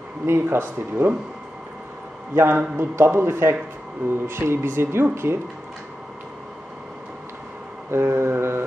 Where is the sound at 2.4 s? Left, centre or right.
Right.